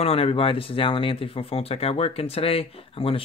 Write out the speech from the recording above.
Going on, everybody? This is Alan Anthony from Phone Tech at Work, and today I'm going to